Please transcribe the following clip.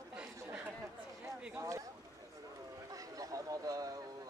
Han hadde.